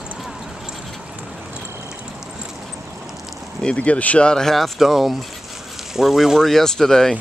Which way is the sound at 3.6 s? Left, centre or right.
Left.